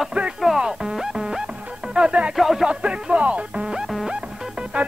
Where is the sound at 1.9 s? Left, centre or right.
Right.